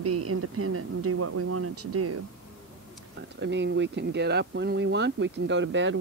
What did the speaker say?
Be independent and do what we wanted to do. I mean, we can get up when we want, we can go to bed.